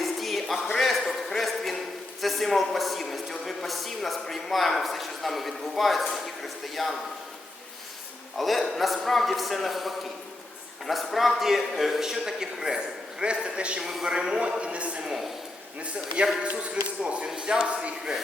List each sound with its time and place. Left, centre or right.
0.0 s music: centre
2.2 s a man's voice: centre
8.4 s a man's voice: centre; by 13.8 s right
13.8 s a man's voice: centre
17.2 s a man's voice: centre